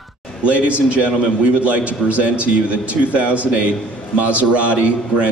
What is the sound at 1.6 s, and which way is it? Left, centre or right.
A man's voice, right.